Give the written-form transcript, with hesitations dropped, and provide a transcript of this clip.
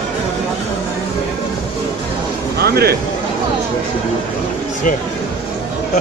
Amire! Sve.